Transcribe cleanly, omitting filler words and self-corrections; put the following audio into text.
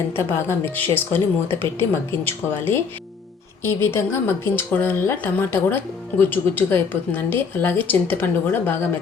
అంతా బాగా మిక్స్ చేసుకొని మూత పెట్టి మగ్గించుకోవాలి. ఈ విధంగా మగ్గించుకోవడం వల్ల టమాటా కూడా గుజ్జు గుజ్జుగా అయిపోతుందండి. అలాగే చింతపండు కూడా బాగా.